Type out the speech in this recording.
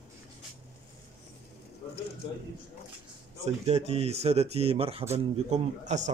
سيداتي سادتي، مرحبا بكم. أسعد.